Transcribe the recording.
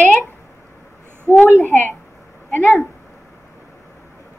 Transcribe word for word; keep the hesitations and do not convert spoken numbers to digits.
एक फूल है, है ना।